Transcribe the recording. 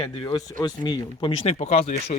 Ось мій помічник показує, що.